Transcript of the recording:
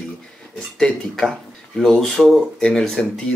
Estética. Lo uso en el sentido